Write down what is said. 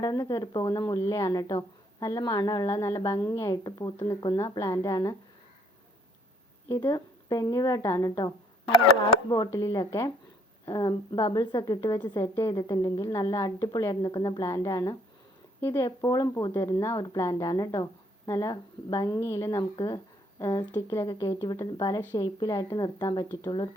പടർന്ന് കയറി പോകുന്ന മുല്ലയാണ് കേട്ടോ. നല്ല മണമുള്ള നല്ല ഭംഗിയായിട്ട് പൂത്ത് നിൽക്കുന്ന പ്ലാന്റാണ്. ഇത് പെന്നിവേട്ടാണ് കേട്ടോ. നല്ല ഗ്ലാസ് ബോട്ടിലൊക്കെ ബബിൾസൊക്കെ ഇട്ട് വെച്ച് സെറ്റ് ചെയ്തിട്ടുണ്ടെങ്കിൽ നല്ല അടിപൊളിയായിട്ട് നിൽക്കുന്ന പ്ലാന്റാണ്. ഇത് എപ്പോഴും പൂ തരുന്ന ഒരു പ്ലാന്റാണ് കേട്ടോ. നല്ല ഭംഗിയിൽ നമുക്ക് സ്റ്റിക്കിലൊക്കെ കയറ്റി വിട്ട് പല ഷേപ്പിലായിട്ട് നിർത്താൻ പറ്റിയിട്ടുള്ളൊരു.